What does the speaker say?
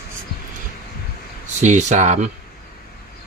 43